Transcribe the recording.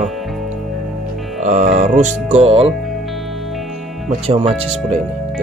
Rose gold. Macam macis pula ini.